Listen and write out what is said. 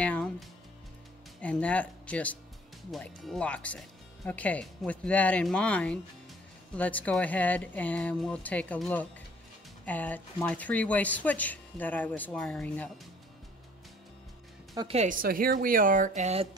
Down, and that just like locks it. Okay, with that in mind, let's go ahead and we'll take a look at my three-way switch that I was wiring up. Okay, so here we are at